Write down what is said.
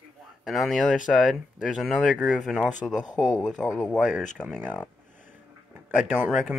And on the other side, there's another groove and also the hole with all the wires coming out. I don't recommend.